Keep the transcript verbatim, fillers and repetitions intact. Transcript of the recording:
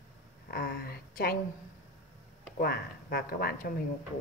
à, chanh, quả và các bạn cho mình một củ.